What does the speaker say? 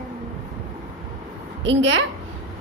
இங்கே.